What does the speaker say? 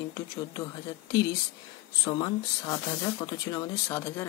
Into 14,030 সমান 7,000, কত ছিল আমাদের? 7,000।